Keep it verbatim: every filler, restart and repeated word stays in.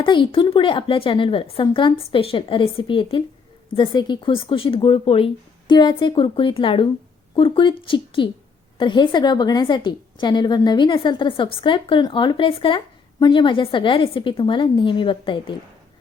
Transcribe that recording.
आता इथून पुढे आपल्या चॅनलवर संक्रांत स्पेशल रेसिपी येतील, जसे की खुसखुशीत गुळपोळी, तिळाचे कुरकुरीत लाडू, कुरकुरीत चिक्की. तर हे सगळं बघण्यासाठी चॅनलवर नवीन असाल तर सबस्क्राईब करून ऑल प्रेस करा, म्हणजे माझ्या सगळ्या रेसिपी तुम्हाला नेहमी बघता येतील.